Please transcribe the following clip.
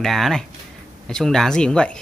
Đá này, nói chung đá gì cũng vậy.